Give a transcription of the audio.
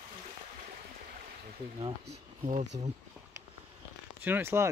Nice, loads of them. Do you know what it's like?